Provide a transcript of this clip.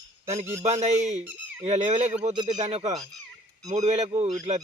దానికి ఇబ్బంది అయ్యి ఇక లేవలేకపోతుంటే దాన్ని ఒక 3000కు ఇట్లా.